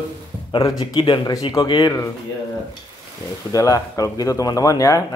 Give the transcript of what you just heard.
Rezeki dan resiko, Gir. Iya. Ya sudahlah, kalau begitu teman-teman ya.